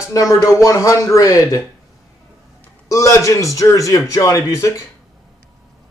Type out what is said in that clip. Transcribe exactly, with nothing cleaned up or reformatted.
Number to one hundred, Legends jersey of Johnny Bucyk.